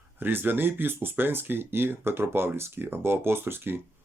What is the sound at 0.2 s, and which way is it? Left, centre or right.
Speech, right.